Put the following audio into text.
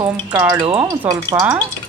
ಕಾಳು ಸ್ವಲ್ಪ.